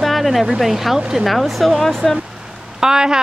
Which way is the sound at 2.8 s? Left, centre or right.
Centre.